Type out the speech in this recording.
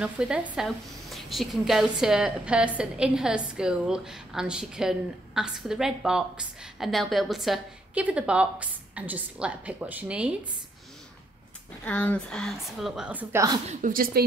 Enough with her, so she can go to a person in her school and she can ask for the red box, and they'll be able to give her the box and just let her pick what she needs. And let's have a look what else I've got. We've just been